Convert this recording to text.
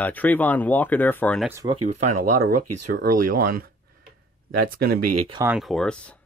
Travon Walker there for our next rookie. We find a lot of rookies here early on. That's going to be a concourse.